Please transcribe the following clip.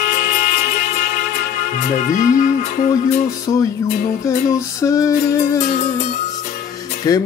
Me dijo: yo soy uno de los seres que